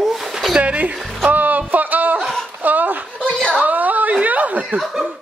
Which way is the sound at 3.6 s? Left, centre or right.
Right.